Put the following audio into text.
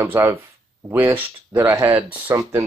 I've wished that I had something